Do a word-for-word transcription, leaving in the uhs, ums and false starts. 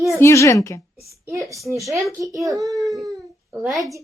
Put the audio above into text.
Сніжинки. І сніжинки, і леді.